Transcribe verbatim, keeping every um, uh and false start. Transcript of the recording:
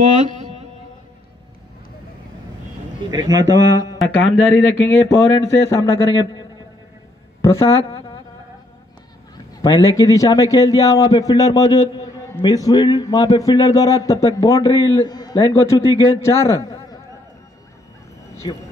Ball एक मरतबा काम जारी रखेंगे, पावर एंड से सामना करेंगे प्रसाद। पहले की दिशा में खेल दिया, वहां पे फील्डर मौजूद, मिस फील्ड वहां पे फील्डर द्वारा, तब तक बाउंड्री लाइन को छूती गेंद, चार रन।